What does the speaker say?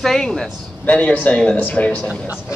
Saying this. Many are saying this. Many are saying this.